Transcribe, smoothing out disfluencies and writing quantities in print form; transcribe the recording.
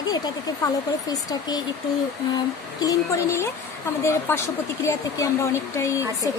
এটা থেকে ভালো করে ফেসটাকে একটু ক্লিন করে নিলে আমাদের পার্শ্ব প্রতিক্রিয়া থেকে আমরা অনেকটাই।